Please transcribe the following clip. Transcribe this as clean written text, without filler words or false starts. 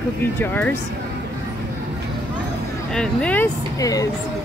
Cookie jars. And this is